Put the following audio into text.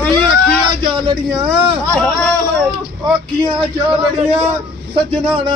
अक्खियां जा लड़ियां, अक्खियां जा लड़ियां, सज्जना।